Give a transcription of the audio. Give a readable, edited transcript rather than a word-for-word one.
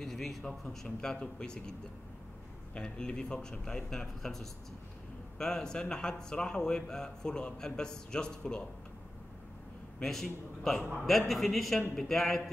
LV function بتاعته كويسة جدا، يعني LV function بتاعتنا في ال 65. فسالنا حد صراحة ويبقى follow up، قال بس just follow up. ماشي. طيب ده ال definition بتاعت.